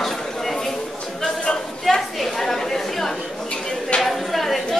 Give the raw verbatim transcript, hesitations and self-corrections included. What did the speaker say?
Entonces lo que usted hace a la presión y temperatura de todo.